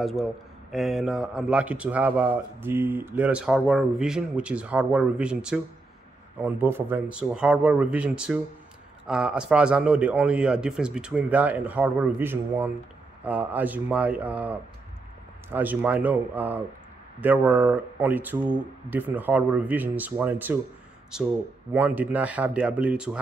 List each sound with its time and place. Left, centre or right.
0.0 s a man's voice: centre
21.7 s speech: centre